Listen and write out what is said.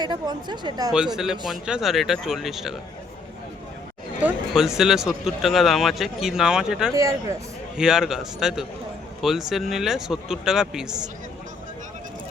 এটা 50, এটা হোলসেলে 50 আর এটা 40 টাকা। তোর? হোলসেলে 70 টাকা দাম আছে। কি নাম আছে এটার? হেয়ার গ্রাস। হেয়ার গাছ, তাই তো? হোলসেল নিলে 70 টাকা পিস।